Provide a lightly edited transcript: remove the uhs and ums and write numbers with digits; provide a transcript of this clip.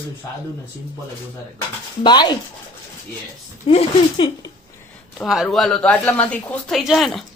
સાદું ને સિમ્પલ જ વધારે ગમે. બાય. યસ. તો હારું, હાલો, તો આટલામાંથી ખુશ થઈ જાય ને.